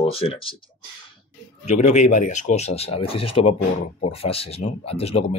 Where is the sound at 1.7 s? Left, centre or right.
Left.